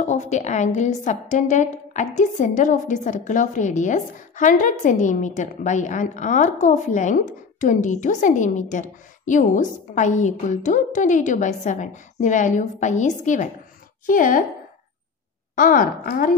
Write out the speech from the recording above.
Of the angle subtended at the center of the circle of radius 100 cm by an arc of length 22 cm. Use pi equal to 22 by 7. The value of pi is given. Here R.